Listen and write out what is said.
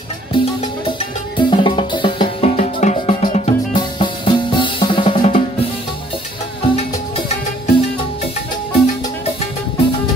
(no speech)